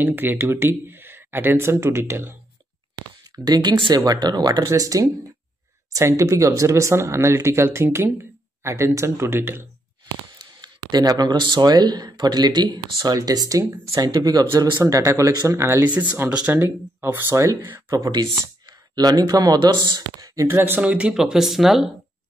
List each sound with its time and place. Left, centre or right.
0.0 s speech: right
3.4 s speech: right
4.0 s speech: right
10.4 s speech: right
15.8 s speech: centre
16.6 s speech: right
17.9 s speech: right
20.3 s speech: right
21.1 s speech: centre